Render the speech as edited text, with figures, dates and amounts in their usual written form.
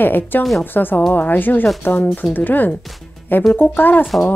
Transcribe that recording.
액정이 없어서 아쉬우셨던 분들은 앱을 꼭 깔아서